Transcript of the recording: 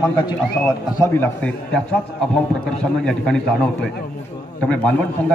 क्रमांकाची असावी लागते, त्याचाच अभाव प्रकर्षानं या ठिकाणी जाणवतोय. त्यामुळे मालवण संघ.